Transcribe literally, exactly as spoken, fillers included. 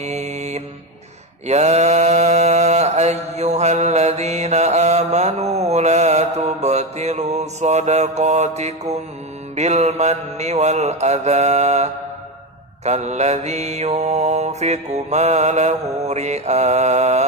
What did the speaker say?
Ya ayyuhalladzina amanu la tubtilu sadaqatikum bil manni wal adza kalladzi yunfiqu malahu ri'a.